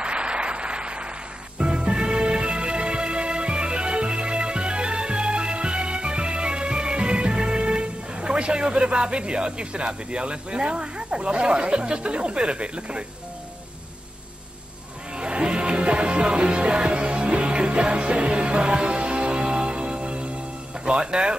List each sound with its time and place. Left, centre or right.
0.0 s applause: right
1.6 s music: right
15.1 s music: right